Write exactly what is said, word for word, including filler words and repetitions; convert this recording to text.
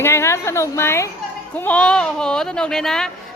ไงคะสนุกไหมคุณโมโอ้โหสนุกเลยนะ